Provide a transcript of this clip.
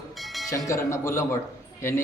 शंकरांना बोलमवाड यांनी.